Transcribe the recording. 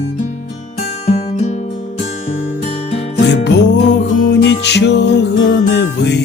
Ми Богу нічого не.